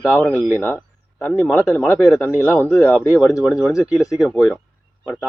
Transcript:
தாவரங்கள் இல்லைன்னா தண்ணி மழை பெய்கிற தண்ணியெல்லாம் வந்து அப்படியே வடிஞ்சு வடிஞ்சு வடிஞ்சு கீழே சீக்கிரம் போயிடும். பட்.